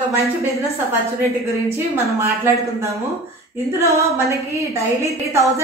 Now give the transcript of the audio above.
మంచి business opportunity గురించి మనం మాట్లాడుకుందాము. ఇందులో మనకి డైలీ 3000.